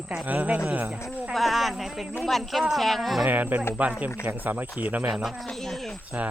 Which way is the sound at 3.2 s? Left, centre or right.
Right.